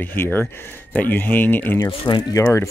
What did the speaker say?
Here that you hang in your front yard.